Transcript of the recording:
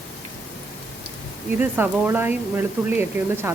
ഇത് സവോളയും വെളുത്തുള്ളിയൊക്കെ ഒന്ന്